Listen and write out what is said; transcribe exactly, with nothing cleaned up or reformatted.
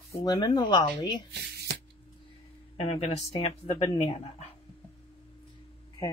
Lemon Lolly, and I'm gonna stamp the banana. Okay.